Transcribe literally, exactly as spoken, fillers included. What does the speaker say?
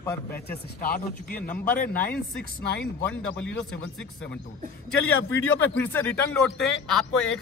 पर batches start हो चुकी है। नंबर है nine six nine one double zero seven six seven two. चलिए अब वीडियो पे फिर से रिटर्न लौटते हैं। आपको एक।